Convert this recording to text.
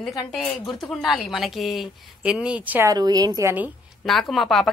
ఎందుకంటే గుర్తుకుండాలి మనకి ఎన్ని ఇచ్చారు ఏంటి అని. నాకు మా పాప.